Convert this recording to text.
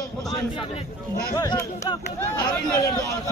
Arinelerdi.